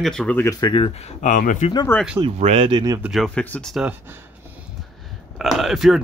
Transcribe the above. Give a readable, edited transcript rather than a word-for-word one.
It's a really good figure. If you've never actually read any of the Joe Fixit stuff, if you're a